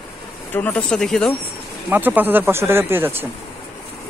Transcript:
এটা ওড়নাটা দেখিয়ে দাও, মাত্র 5500 টাকা পেয়ে যাচ্ছেন।